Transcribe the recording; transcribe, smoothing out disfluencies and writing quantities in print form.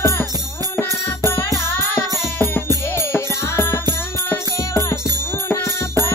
सूना पड़ा है, मेरा बना देवा सूना।